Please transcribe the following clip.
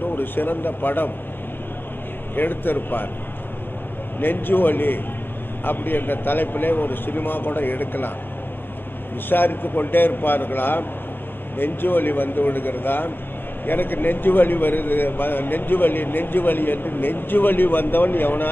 ஒரு சிறந்த படம் எடுத்திருப்பார். நெஞ்சு வலி அப்படி என்ற தலைப்பிலே ஒரு சினிமா கூட எடுக்கலாம். விசாரித்து கொண்டே இருப்பார்களாம், நெஞ்சு வலி வந்து விடுகிறதா, எனக்கு நெஞ்சு வலி வருது, நெஞ்சு வலி நெஞ்சு வலி என்று நெஞ்சு வலி வந்தவன் எவனா.